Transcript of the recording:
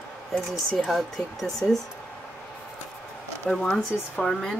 As you see how thick this is. But once it's fermented,